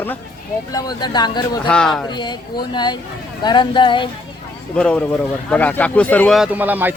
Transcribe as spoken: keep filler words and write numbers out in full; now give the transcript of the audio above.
ना? भोपला बोलतात, डांगर बोलतात, हा. काकडी आहे, कोण आहे, करंदा आहे. बरोबर बरोबर. बघा काकू, सर्व तुम्हाला माहिती.